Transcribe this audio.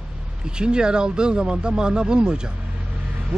İkinci el aldığın zaman da mana bulmayacaksın.